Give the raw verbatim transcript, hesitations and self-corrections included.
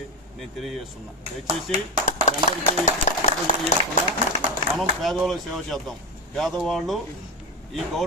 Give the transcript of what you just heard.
నేను తెలియజేస్తున్నా. దయచేసి అందరికీ తెలియజేస్తున్నా, మనం పేదవాళ్ళకి సేవ చేద్దాం. పేదవాళ్ళు ఈ గవర్నమెంట్.